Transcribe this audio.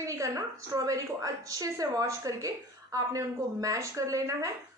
नहीं करना, स्ट्रॉबेरी को अच्छे से वॉश करके आपने उनको मैश कर लेना है।